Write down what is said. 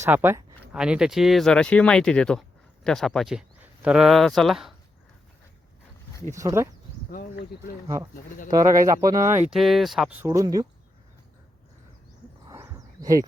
साप आहे आणि त्याची जराशी माहिती देतो त्या सापाची. तर चला, इथे सोडताय. हो. तर काही आपण इथे साप सोडून देऊ. हे.